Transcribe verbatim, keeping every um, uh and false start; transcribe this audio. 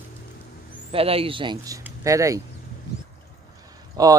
Pera aí, gente. Pera aí. Ó,